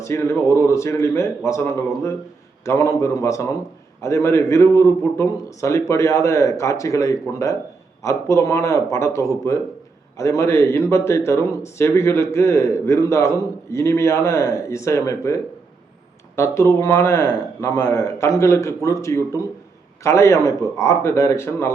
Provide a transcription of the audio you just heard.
சீனிலையுமே ஒரு ஒரு சீனிலையுமே வசனங்கள் வந்து கவனம் பெறும் வசனம். அதே மாதிரி விறுவிறுப்பூட்டும் சலிப்படையாத காட்சிகளை கொண்ட அற்புதமான படத்தொகுப்பு. அதே மாதிரி இன்பத்தை தரும் செவிகளுக்கு விருந்தாகும் இனிமையான இசையமைப்பு, தத்ரூபமான நம்ம கண்களுக்கு குளிர்ச்சியூட்டும் கலை அமைப்பு, ஆர்ட் டைரக்ஷன்.